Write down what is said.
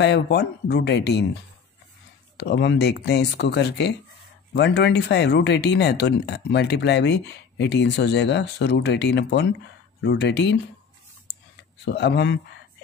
Upon root 18। तो अब हम देखते हैं इसको करके, 125 रूट 18 है तो मल्टीप्लाई भी 18 से हो जाएगा। So root 18 upon root 18। So अब हम